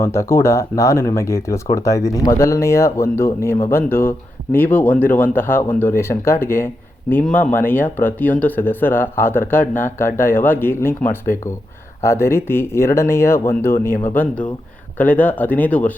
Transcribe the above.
ಅಂತ ಕೂಡ ನಾನು ನಿಮಗೆ ತಿಳಿಸ್ಕೊಡ್ತಾ ಇದ್ದೀನಿ. ಮೊದಲನೆಯ ಒಂದು ನಿಯಮ ಬಂದು, ನೀವು ಹೊಂದಿರುವಂತಹ ಒಂದು ರೇಷನ್ ಕಾರ್ಡ್ಗೆ ನಿಮ್ಮ ಮನೆಯ ಪ್ರತಿಯೊಂದು ಸದಸ್ಯರ ಆಧಾರ್ ಕಾರ್ಡ್ನ ಕಡ್ಡಾಯವಾಗಿ ಲಿಂಕ್ ಮಾಡಿಸ್ಬೇಕು. ಅದೇ ರೀತಿ ಎರಡನೆಯ ಒಂದು ನಿಯಮ ಬಂದು, ಕಳೆದ 15 ವರ್ಷ.